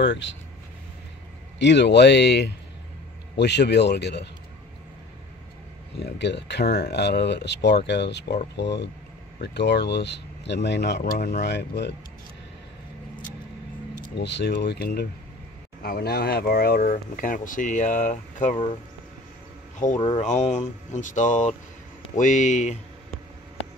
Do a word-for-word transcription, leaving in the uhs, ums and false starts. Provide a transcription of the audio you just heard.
Works. Either way, we should be able to get a, you know, get a current out of it, a spark out of the spark plug. Regardless, it may not run right, but we'll see what we can do. All right, we now have our outer mechanical C D I cover holder on, installed. We